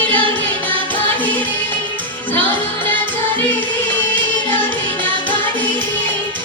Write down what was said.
রহে না ঘরে রে, ঝরনা ঝরে রে, রহে না ঘরে রে।